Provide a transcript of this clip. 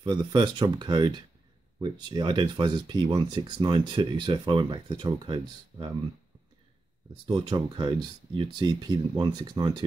For the first trouble code, which it identifies as P1692, so if I went back to the trouble codes, the stored trouble codes, you'd see P1692.